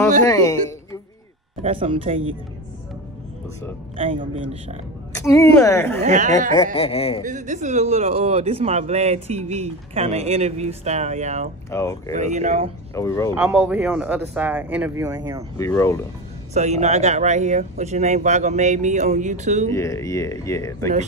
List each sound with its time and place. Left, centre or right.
0.3 s speech: centre
1.6 s speech: centre
3.9 s speech: centre
5.1 s speech: centre
6.0 s speech: right
6.5 s speech: centre
7.2 s speech: right
11.7 s speech: centre
12.1 s speech: right
12.9 s speech: centre
13.3 s speech: centre
15.5 s speech: centre
16.5 s speech: right
19.7 s speech: centre